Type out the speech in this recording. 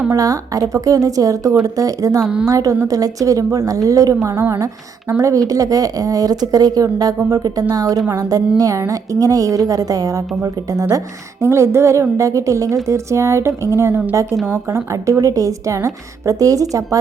നമ്മൾ ആ അരപ്പൊക്കെ ഒന്ന് ചേർത്ത് കൊടുത്ത് ഇത് നന്നായിട്ടൊന്ന് തിളച്ച് വരുമ്പോൾ നല്ലൊരു മണമാണ്. നമ്മളെ വീട്ടിലൊക്കെ ഇറച്ചിക്കറിയൊക്കെ ഉണ്ടാക്കുമ്പോൾ കിട്ടുന്ന ആ ഒരു മണം തന്നെയാണ് ഇങ്ങനെ ഈ ഒരു കറി തയ്യാറാക്കുമ്പോൾ കിട്ടുന്നത്. നിങ്ങൾ ഇതുവരെ ഉണ്ടാക്കിയിട്ടില്ലെങ്കിൽ തീർച്ചയായിട്ടും ഇങ്ങനെയൊന്ന് ഉണ്ടാക്കി നോക്കണം. അടിപൊളി ടേസ്റ്റാണ്. പ്രത്യേകിച്ച് ചപ്പാത്തി.